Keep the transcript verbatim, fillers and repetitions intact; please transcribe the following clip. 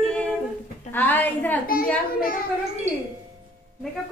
आ इधर तुम भी आप मेकअप करोगी? मेकअप।